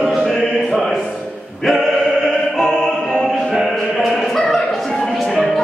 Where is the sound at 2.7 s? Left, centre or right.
Centre.